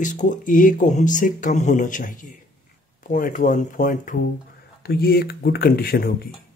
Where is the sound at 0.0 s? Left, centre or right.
Left.